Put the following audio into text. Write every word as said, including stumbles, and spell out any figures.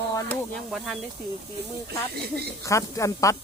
ลูกยังบ่ทันได้ถึงฝีมือคัด คัดอันปัด